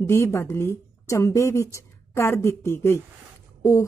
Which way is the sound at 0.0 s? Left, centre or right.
Left.